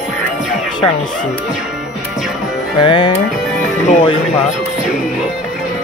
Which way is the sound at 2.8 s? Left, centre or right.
Centre.